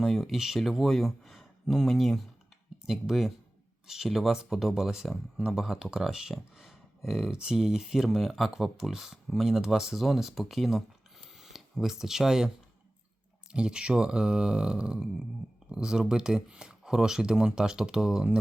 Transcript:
І щільовою. Ну, мені якби щільова сподобалася набагато краще цієї фірми Aquapulse. Мені на два сезони спокійно вистачає, якщо зробити хороший демонтаж, тобто не